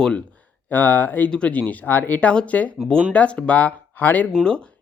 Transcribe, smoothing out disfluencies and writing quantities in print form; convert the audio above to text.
খোল, এই দুটো জিনিস। আর এটা হচ্ছে বোন ডাস্ট বা হাড়ের গুঁড়ো।